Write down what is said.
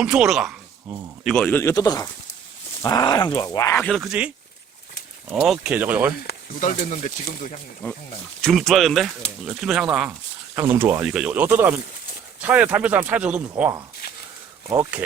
엄청 오래가. 이거 뜯어가. 아, 향 좋아. 와, 계속 크지? 오케이, 저거. 2달 됐는데 지금도 향 나요. 지금 좋아야겠는데? 지금도 향 나. 향 너무 좋아. 이거 뜯어가면 차에 담배 사람 차에 너무 좋아. 오케이.